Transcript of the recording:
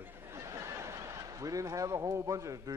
We didn't have a whole bunch of, do